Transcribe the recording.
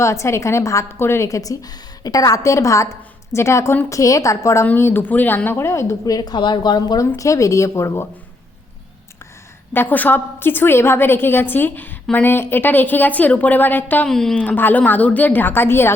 আছে। আর এখানে ভাত করে রেখেছি, এটা রাতের ভাত, যেটা এখন খেয়ে তারপর আমি দুপুরে রান্না করে ওই দুপুরের খাবার গরম গরম খেয়ে বেরিয়ে পড়বো। দেখো সব কিছু এভাবে রেখে গেছি, মানে এটা রেখে গেছি, এর উপর এবার একটা ভালো মাদুর দিয়ে ঢাকা দিয়ে।